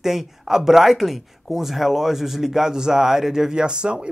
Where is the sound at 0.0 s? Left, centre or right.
Centre.